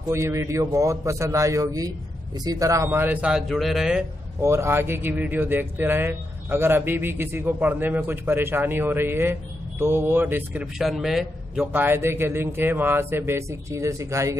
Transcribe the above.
आपको ये वीडियो बहुत पसंद आई होगी। इसी तरह हमारे साथ जुड़े रहें और आगे की वीडियो देखते रहें। अगर अभी भी किसी को पढ़ने में कुछ परेशानी हो रही है तो वो डिस्क्रिप्शन में जो कायदे के लिंक है वहाँ से बेसिक चीज़ें सिखाई।